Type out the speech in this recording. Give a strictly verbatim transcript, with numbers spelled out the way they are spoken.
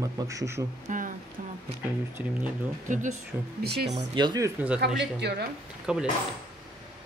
Bak bak şu şu. Ha, tamam. Bak ben göstereyim, neydi o? Dur, dur. Şu. Bir şey H D M I. Yazıyor üstünde zaten Kabul et H D M I. diyorum. Kabul et.